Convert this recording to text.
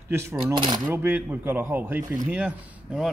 Just for a normal drill bit, we've got a whole heap in here. All right.